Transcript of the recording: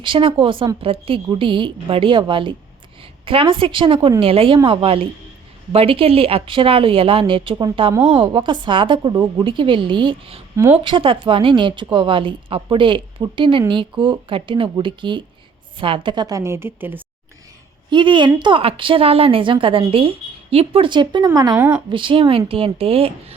శిక్షణ కోసం ప్రతి గుడి బడి అవ్వాలి. క్రమశిక్షణకు నిలయం అవ్వాలి. బడికెళ్ళి అక్షరాలు ఎలా నేర్చుకుంటామో ఒక సాధకుడు గుడికి వెళ్ళి మోక్షతత్వాన్ని నేర్చుకోవాలి. అప్పుడే పుట్టిన నీకు కట్టిన గుడికి సార్థకత అనేది తెలుసు. ఇది ఎంతో అక్షరాల నిజం కదండి. ఇప్పుడు చెప్పిన మనం విషయం ఏంటి అంటే,